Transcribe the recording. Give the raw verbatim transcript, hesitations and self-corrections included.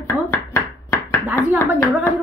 어? 나중에 한번 여러 가지로.